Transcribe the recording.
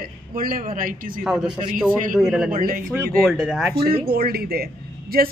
ಒಳ್ಳೆ ವೆರೈಟೀಸ್ ಇದೆ. ಹೌದು, ಸ್ಟೋನ್ದು ಇರಲ್ಲ ನಿಮಗೆ, ಫುಲ್ ಗೋಲ್ಡ್ ಇದೆ. ಫುಲ್ ಗೋಲ್ಡ್ ಇದೆ. ಜಸ್ಟ್.